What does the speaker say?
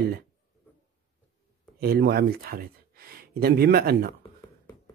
L معامل التحريض. إذا بما أن.